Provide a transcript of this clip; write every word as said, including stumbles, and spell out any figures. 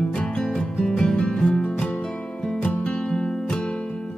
(no speech)